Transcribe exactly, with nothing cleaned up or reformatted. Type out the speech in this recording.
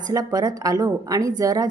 ला परत आलो आणि जरा.